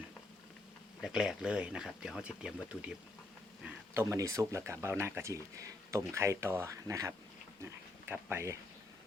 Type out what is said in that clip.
แรกๆเลยนะครับ เดี๋ยวเราจะเตรียมวัตถุดิบ ต้มมันนี่สุกแล้วก็เบ้าหน้าก็สิต้มไข่ต่อนะครับ กลับไป